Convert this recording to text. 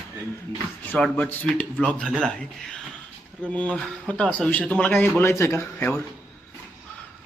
Short but sweet vlog झालेला आहे. तर मग होता असा विषय. तुम्हाला काय बोलायचं आहे का यावर?